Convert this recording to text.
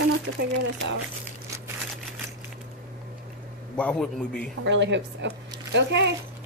Enough to figure this out. Why wouldn't we be? I really hope so. Okay.